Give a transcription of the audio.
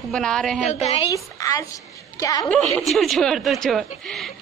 बना रहे हैं। तो गाइस आज क्या छोड़ तो छोड़।